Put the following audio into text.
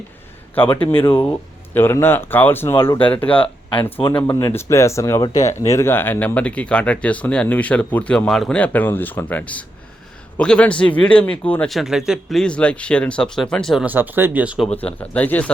కాబట్టి మీరు ఎవరన్నా కావాల్సిన వాళ్ళు డైరెక్ట్గా ఆయన ఫోన్ నెంబర్ నేను డిస్ప్లే చేస్తాను కాబట్టి నేరుగా ఆయన నెంబర్కి కాంటాక్ట్ చేసుకుని అన్ని విషయాలు పూర్తిగా మాట్లాడుకుని ఆ పిల్లల్ని తీసుకోండి friends. Okay friends, ఈ వీడియో మీకు నచ్చినట్లయితే please like, share and subscribe friends. ఎవరైనా సబ్స్క్రైబ్ చేసుకోకపోతే కనుక దయచేసి.